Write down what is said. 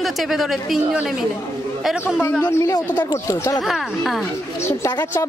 চেপে ধরে তিনজনে মিলে এরকম। তিনজন মিলে অত্যাচার করতো, চালাতো। হ্যাঁ হ্যাঁ। টাকার চাপ।